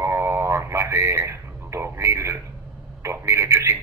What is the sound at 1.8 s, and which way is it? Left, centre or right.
Speech, right.